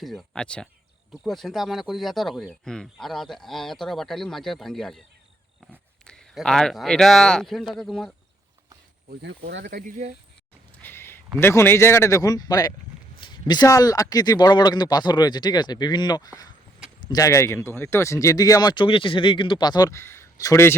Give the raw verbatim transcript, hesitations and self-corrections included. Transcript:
ছিল। আচ্ছা। দুটো সেন্তা মানে করি এতটা করে। হুম। আর এতটা বাটালি মাঝে ভাঙ্গি আছে। আর এটা- ওইখানটাতে তোমার ওইখানে কোরাতে কাটিয়েছে। দেখুন এই জায়গাটা দেখুন, মানে বিশাল আকৃতির বড় বড় কিন্তু পাথর রয়েছে, ঠিক আছে, বিভিন্ন জায়গায় কিন্তু দেখতে পাচ্ছেন, যেদিকে আমার চোখ যাচ্ছে সেদিকে কিন্তু পাথর ছড়িয়েছে।